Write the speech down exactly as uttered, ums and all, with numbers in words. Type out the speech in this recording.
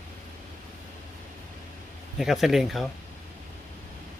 นี่ครับเส้นเรียงเขา